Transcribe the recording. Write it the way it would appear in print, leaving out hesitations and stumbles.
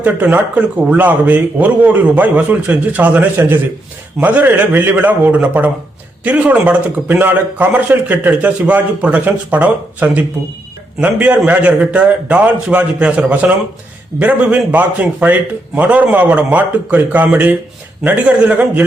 8 நாட்களுக்கு உள்ளாகவே 1 கோடி ரூபாய் வசூல் செஞ்சு சாதனை செஞ்சது. மதுரையில வெள்ளி விழா ஓடுன படம். திரிசூலம் படத்துக்கு பின்னால கமர்ஷியல் ஹிட் அடித்த சிவாஜி புரொடக்ஷன்ஸ் படம் சந்திப்பு. நம்பியார் மேஜர் கிட்ட டான் சிவாஜி பேசுற வசனம், பிரபுவின் பாக்ஸிங் ஃபைட், மனோரமாவோட மாட்டுக்கறி காமெடி, நடிகர் திலகம்.